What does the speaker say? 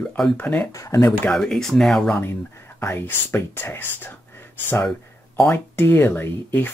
Open it, and there we go. It's now running a speed test. So ideally, if